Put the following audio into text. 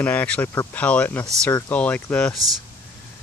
Gonna actually propel it in a circle like this.